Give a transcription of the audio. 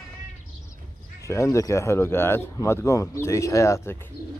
شو عندك يا حلو قاعد؟ ما تقوم تعيش حياتك.